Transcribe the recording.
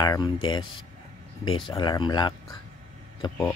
Alarm desk, base alarm lock. Ito po.